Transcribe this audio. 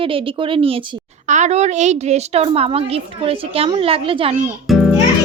Ready করে নিয়েছি। আর ওর এই ড্রেসটা ওর মামা গিফট করেছে, কেমন লাগলো জানিও।